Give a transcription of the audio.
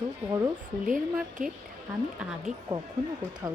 বড় ফুলের মার্কেট আমি আগে কখনো কোথাও।